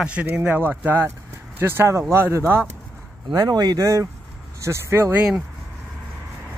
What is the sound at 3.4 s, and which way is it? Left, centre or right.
Speech, right.